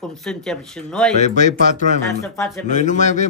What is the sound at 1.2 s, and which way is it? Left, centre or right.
A man's voice, left.